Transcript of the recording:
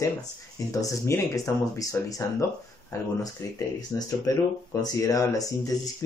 Temas. Entonces miren que estamos visualizando algunos criterios. Nuestro Perú consideraba la síntesis.